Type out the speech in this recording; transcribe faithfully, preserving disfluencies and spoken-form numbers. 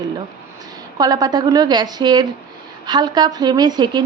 কলা পাতাগুলো গ্যাসের হালকা ফ্লেমে সেকে।